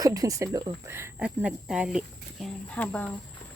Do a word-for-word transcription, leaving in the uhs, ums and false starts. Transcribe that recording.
Ko dun sa loob at nagtali. Yan, habang.